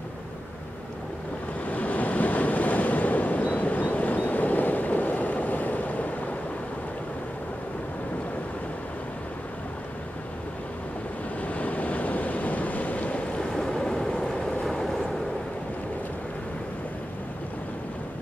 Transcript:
(no speech)